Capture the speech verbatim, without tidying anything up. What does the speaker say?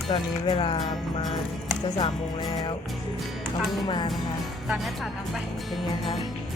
ตอนนี้เวลาประมาณจะสามโมงแล้วเขาเพิ่งมานะคะ ตอนนี้ค่ะตามไป เป็นไงคะ?